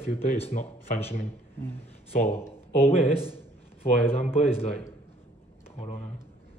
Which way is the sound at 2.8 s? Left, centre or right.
Left.